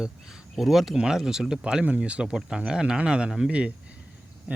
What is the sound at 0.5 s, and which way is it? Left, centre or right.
Speech, centre.